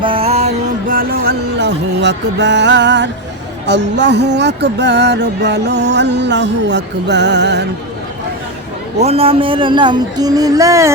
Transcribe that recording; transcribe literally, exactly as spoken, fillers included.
বলো আল্লাহু আকবার, আল্লাহু আকবার, বলো আল্লাহু আকবার। ও নামের নামটি নিলে।